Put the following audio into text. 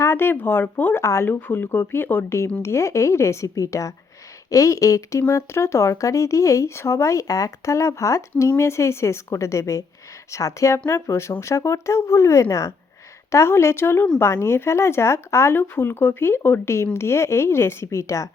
স্বাদে ভরপুর আলু, ফুলকপি ও ডিম দিয়ে এই রেসিপিটা। এই একটি মাত্র তরকারি দিয়েই সবাই এক থালা ভাত নিমেষেই শেষ করে দেবে, সাথে আপনার প্রশংসা করতেও ভুলবে না। তাহলে চলুন বানিয়ে ফেলা যাক আলু, ফুলকপি ও ডিম দিয়ে এই রেসিপিটা।